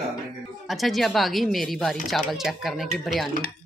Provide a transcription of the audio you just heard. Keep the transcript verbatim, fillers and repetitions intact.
अच्छा जी, अब आ गई मेरी बारी चावल चेक करने की बिरयानी।